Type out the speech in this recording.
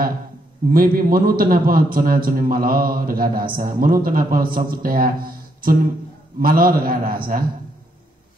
मेपिं मनूत नाप च्वनाच्वने माल धकाः धाःसा, मनूत नाप स्वापू तयाः च्वने माल धकाः धाःसा,